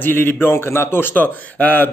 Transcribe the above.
Ребенка, на то, что